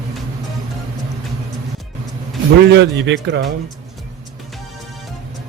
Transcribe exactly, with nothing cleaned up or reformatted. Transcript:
물엿 이백 그램.